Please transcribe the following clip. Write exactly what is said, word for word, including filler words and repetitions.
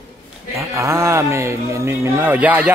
Ah, ah mi, mi, mi, mi nuevo, ya, ya.